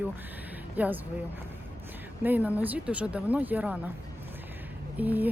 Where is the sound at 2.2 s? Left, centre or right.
Centre.